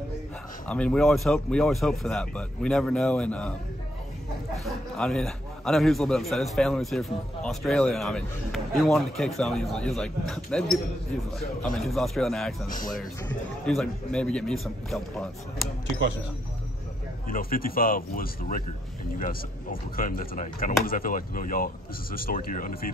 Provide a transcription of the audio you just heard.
I mean, we always hope for that, but we never know. And I mean, I know he was a little bit upset. His family was here from Australia, and I mean, he wanted to kick some. He was like, maybe get, he was like, I mean, his Australian accent is hilarious. He was like, maybe get me some couple punts. So. Two questions. 55 was the record, and you guys overcome that tonight. Kind of what does that feel like to know y'all, this is a historic year, undefeated?